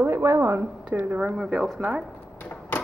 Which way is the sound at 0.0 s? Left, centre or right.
Right.